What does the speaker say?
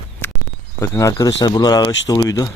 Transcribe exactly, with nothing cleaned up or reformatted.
Bakın arkadaşlar, buralar ağaç doluydu.